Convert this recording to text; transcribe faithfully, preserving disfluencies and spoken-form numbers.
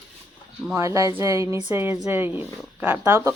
ময়লায় যে এই নিচে যে, তাও তো।